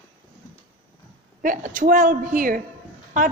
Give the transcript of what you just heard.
12 here.